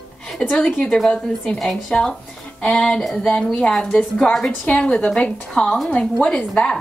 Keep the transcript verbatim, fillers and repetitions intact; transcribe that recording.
It's really cute. They're both in the same eggshell. And then we have this garbage can with a big tongue. Like, what is that?